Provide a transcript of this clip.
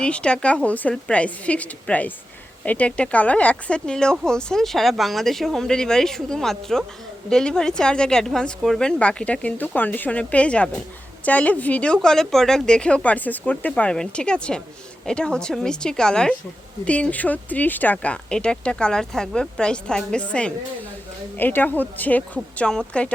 30 টাকা wholesale price, fixed price. এটা একটা কালার, এক সেট নিলেও হোলসেল, সারা বাংলাদেশে হোম ডেলিভারি। শুধুমাত্র ডেলিভারি চার্জ আগে অ্যাডভান্স করবেন, বাকিটা কিন্তু কন্ডিশনে পেয়ে যাবেন। চাইলে ভিডিও কলে প্রোডাক্ট দেখেও পারচেস করতে পারবেন, ঠিক আছে? এটা হচ্ছে মিষ্টি কালার, 330 টাকা। এটা একটা কালার থাকবে, প্রাইস থাকবে সেম। এটা হচ্ছে খুব চমৎকার একটা।